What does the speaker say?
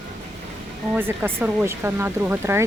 Ось яка сорочка на 2-3.